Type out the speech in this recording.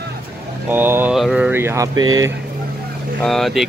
और यहाँ पे देख।